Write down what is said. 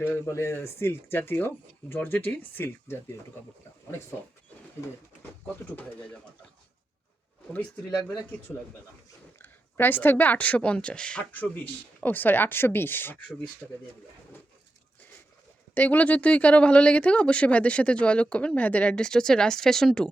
বলে সিল্ক জাতীয়, জর্জেটি সিল্ক জাতীয় একটু কাপড়টা অনেক সফট। এই যে কতটুকু হয়ে যায় জামাটা, কোনো ইস্ত্রি লাগবে না, কিচ্ছু লাগবে না। প্রাইস থাকবে 850। 820। ও সরি, 820। 820 টাকা দিয়ে দিলাম। তো এগুলো যদি কারো ভালো লেগে থাকে অবশ্যই ভাইদের সাথে যোগাযোগ করবেন। ভাইদের অ্যাড্রেসটা হচ্ছে রাজ ফ্যাশন 2।